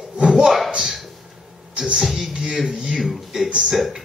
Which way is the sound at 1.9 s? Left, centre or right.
Centre.